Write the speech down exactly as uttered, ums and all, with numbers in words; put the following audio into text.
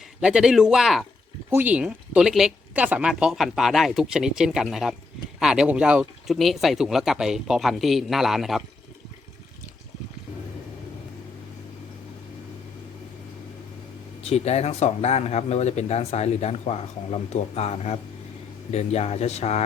และจะได้รู้ว่าผู้หญิงตัวเล็กๆ ก็สามารถเพาะพันธุ์ปลาได้ทุกชนิดเช่นกันนะครับ อ่าเดี๋ยวผมจะเอาชุดนี้ใส่ถุงแล้วกลับไปเพาะพันธุ์ที่หน้าร้านนะครับ ฉีดได้ทั้งสองด้านนะครับ ไม่ว่าจะเป็นด้านซ้ายหรือด้านขวาของลำตัวปลานะครับ เดินยาช้าๆ